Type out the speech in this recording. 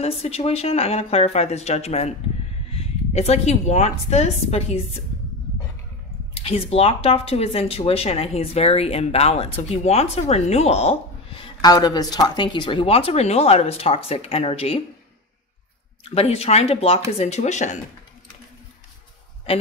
This situation. I'm going to clarify this judgment. It's like he wants this, but he's blocked off to his intuition and he's very imbalanced. So he wants a renewal out of his thank you, sir. He wants a renewal out of his toxic energy, but he's trying to block his intuition. And